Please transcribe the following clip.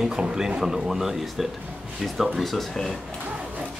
Complaint from the owner is that this dog loses hair.